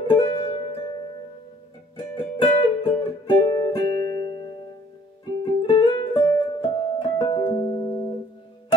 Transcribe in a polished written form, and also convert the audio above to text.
(no speech)